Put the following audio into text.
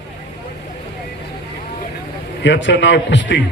याचं नाव कुस्ती.